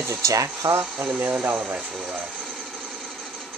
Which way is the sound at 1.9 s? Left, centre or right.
Centre.